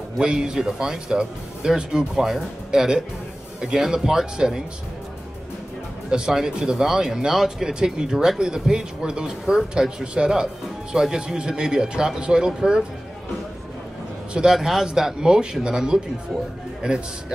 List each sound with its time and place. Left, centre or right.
0.2 s speech: centre
6.0 s speech: centre
14.4 s speech: centre